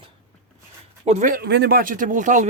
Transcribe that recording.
От ви не бачите болта.